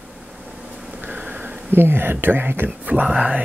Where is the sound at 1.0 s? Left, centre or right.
Right.